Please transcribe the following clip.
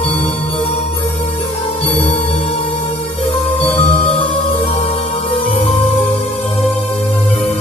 (no speech)